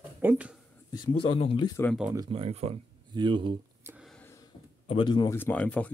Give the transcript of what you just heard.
Und ich muss auch noch ein Licht reinbauen, ist mir eingefallen. Juhu. Aber diesmal mache ich es mal einfach.